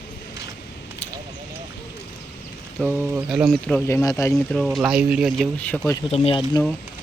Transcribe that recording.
તો હેલો મિત્રો, જય માતાજી મિત્રો. લાઈવ વિડીયો જોઈ શકો છો તમે આજનો.